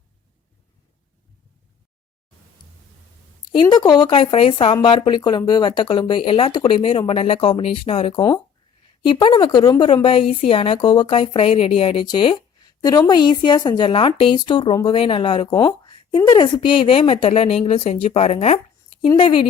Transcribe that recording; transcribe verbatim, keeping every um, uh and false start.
இந்த கோவக்காய் ஃப்ரை சாம்பார், புளிக்குழம்பு, வத்தக்குழம்பு எல்லாத்துக்கூடயுமே ரொம்ப நல்ல காம்பினேஷனாக இருக்கும். இப்போ நமக்கு ரொம்ப ரொம்ப ஈஸியான கோவக்காய் ஃப்ரை ரெடி ஆயிடுச்சு. இது ரொம்ப ஈஸியாக செஞ்சிடலாம். டேஸ்ட்டும் ரொம்பவே நல்லாயிருக்கும். இந்த ரெசிபியை இதே மெத்தடில் நீங்களும் செஞ்சு பாருங்கள். இந்த வீடியோ.